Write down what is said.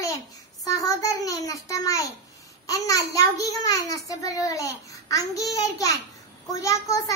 സഹോദരനെയും നഷ്ടമായി. എന്നാൽ ലൗകികമായ നഷ്ടപ്പെടലുകളെ അംഗീകരിക്കാൻ കുര്യാക്കോസ്.